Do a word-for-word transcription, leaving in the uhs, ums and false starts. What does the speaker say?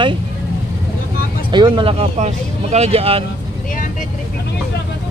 Ay? Ayun, Malakapas. Magkano dyan? three hundred, three fifty.